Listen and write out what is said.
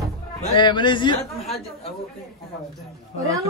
Malaysia.